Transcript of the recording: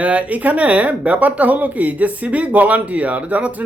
এখানে ব্যাপারটা হলো কি যে সিভিক ভলান্টিয়ার যারা